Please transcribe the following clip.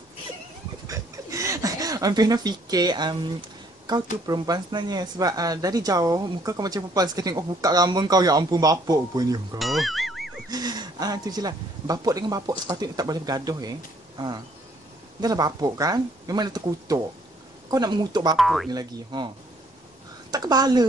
Fiona fikir kau tu perempuan sebenarnya sebab dari jauh muka kau macam perempuan, sekali tengok buka rambut kau, ya ampun, bapuk rupanya kau. Ah, tu je lah. Bapuk dengan bapuk sepatutnya tak boleh bergaduh eh. Ah. Dah lah bapuk kan? Memang dia terkutuk. Kau nak mengutuk bapuk ni lagi. Ha. Tak kepala.